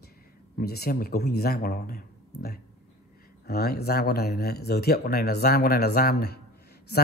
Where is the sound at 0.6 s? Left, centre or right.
Left.